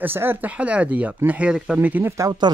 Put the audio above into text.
الأسعار تاعها العادية، تنحي هذيك 200,000 تعاود.